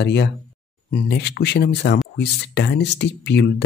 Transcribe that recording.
Next question আমি চাম, which dynasty built